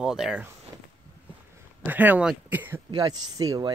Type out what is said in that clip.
Hole there. I don't want you guys to see what.